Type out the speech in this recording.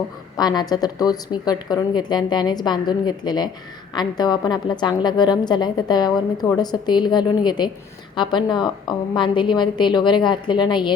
पानाचा, तर तोच मी कट करून घेतला आणि त्यानेच बांधून घेतलेला आहे. आणि तवा पण आपला चांगला गरम झाला आहे, तर तव्यावर मी थोडंसं तेल घालून घेते. आपण मांदेलीमध्ये तेल वगैरे घातलेलं नाही आहे.